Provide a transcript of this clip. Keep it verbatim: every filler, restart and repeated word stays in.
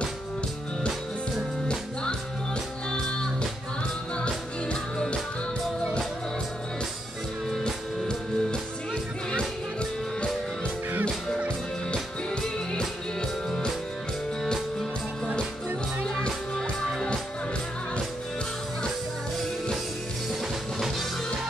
Basta alam mo lang ang tamang ginagawa mo. Huwag mong isipin, huwag mong isipin, kung papatulan mo lalo pa lang aasarin.